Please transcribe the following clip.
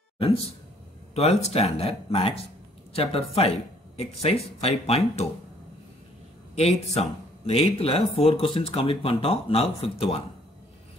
Students, 12th standard Maths, chapter 5, exercise 5.2, 8th sum. இந்த 8th 4 questions complete பண்ணிட்டோம். Now fifth one.